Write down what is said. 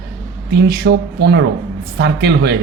315 circle হয়ে।